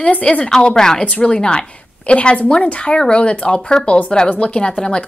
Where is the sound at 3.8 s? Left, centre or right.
Left.